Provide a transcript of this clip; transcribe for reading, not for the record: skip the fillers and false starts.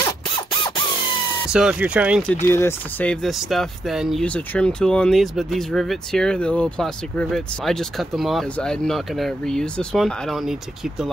So if you're trying to do this to save this stuff, then use a trim tool on these, but these rivets here, the little plastic rivets, I just cut them off because I'm not gonna reuse this one. I don't need to keep the